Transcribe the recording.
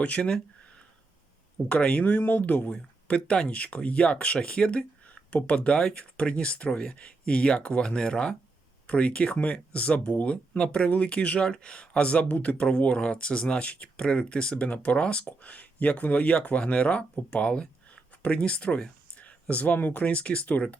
Оточене Україною і Молдовою. Питаннячко, як шахеди попадають в Придністров'я і як вагнера, про яких ми забули, на превеликий жаль, а забути про ворога – це значить приректи себе на поразку, як вагнера попали в Придністров'я. З вами український історик.